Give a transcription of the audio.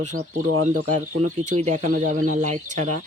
সব পুরো অন্ধকার, কোনো কিছুই দেখানো যাবে না লাইট ছাড়া।